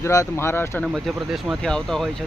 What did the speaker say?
ગુજરાત, મહારાષ્ટ્ર અને મધ્યપ્રદેશમાંથી આવતા હોય છે.